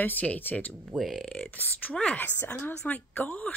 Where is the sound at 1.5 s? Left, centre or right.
Left.